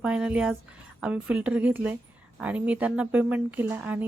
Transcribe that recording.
Finally आज आम्ही filter घेतलं आहे आणि मी त्यांना पेमेंट केला आणि.